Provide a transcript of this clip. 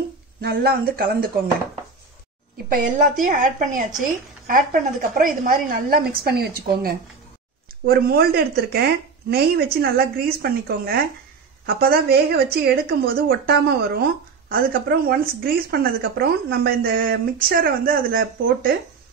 நல்லா வந்து கலந்துக்கோங்க. இப்போ எல்லாத்தையும் ஆட் பண்ணியாச்சு. ஆட் பண்ணதுக்கப்புறம் இது மாதிரி நல்லா மிக்ஸ் பண்ணி வச்சுக்கோங்க. ஒரு மோல்டு எடுத்திருக்கேன். நெய் வச்சு நல்லா க்ரீஸ் பண்ணிக்கோங்க. அப்போ தான் வேக வச்சு எடுக்கும்போது ஒட்டாமல் வரும். அதுக்கப்புறம் ஒன்ஸ் க்ரீஸ் பண்ணதுக்கப்புறம் நம்ம இந்த மிக்சரை வந்து அதில் போட்டு